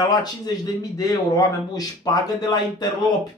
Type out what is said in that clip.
A luat 50.000 de euro, oameni buni, șpagă de la interlopi.